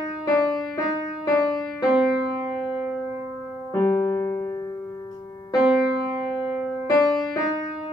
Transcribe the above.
(no speech)